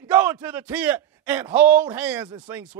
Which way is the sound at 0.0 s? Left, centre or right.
Centre.